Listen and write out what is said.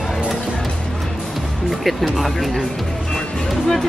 Ang cute ng aking ano.